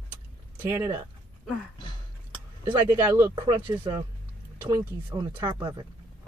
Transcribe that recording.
Tearing it up. It's like they got little crunches of Twinkies on the top of it.